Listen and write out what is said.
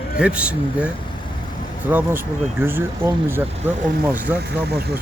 Hepsinde Trabzonspor'da gözü olmayacak da olmaz da Trabzonspor.